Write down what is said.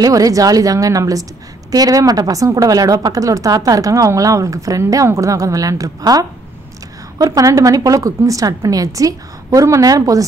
ஒரே ஜாலி தாங்க. நம்மள தேடவே மாட்டா, பசங்க கூட விளையாடுவா. பக்கத்தில் ஒரு தாத்தா இருக்காங்க, அவங்களாம் அவளுக்கு ஃப்ரெண்டு, அவங்க கூட தான் உட்காந்து விளையாண்டுருப்பா. ஒரு 12 மணி போல் குக்கிங் ஸ்டார்ட் பண்ணியாச்சு. 1 மணி நேரம் போதும்.